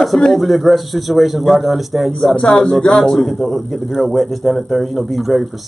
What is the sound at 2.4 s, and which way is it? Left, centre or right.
Speech, left.